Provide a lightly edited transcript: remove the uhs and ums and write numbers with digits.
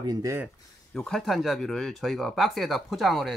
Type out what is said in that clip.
인데 요 칼탄잡이를 저희가 박스에다 포장을.